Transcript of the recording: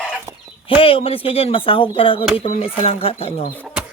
Hey, umalis kayo dyan. Masahog talaga ako dito mamaya sa langka nyo.